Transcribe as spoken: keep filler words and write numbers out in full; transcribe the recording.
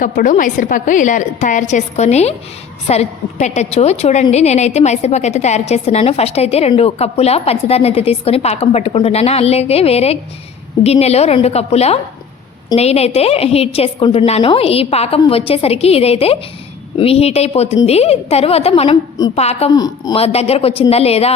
అప్పుడు మైసూర్పాకు ఇలా తయారు చేసుకొని సరి పెట్టచ్చు. చూడండి, నేనైతే మైసూర్పాకు అయితే తయారు చేస్తున్నాను. ఫస్ట్ అయితే రెండు కప్పుల పంచదారని అయితే తీసుకొని పాకం పట్టుకుంటున్నాను. అలాగే వేరే గిన్నెలో రెండు కప్పుల నెయ్యినైతే హీట్ చేసుకుంటున్నాను. ఈ పాకం వచ్చేసరికి ఇదైతే హీట్ అయిపోతుంది. తర్వాత మనం పాకం దగ్గరకు వచ్చిందా లేదా.